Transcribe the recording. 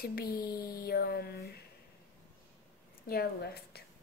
To be, yeah, left.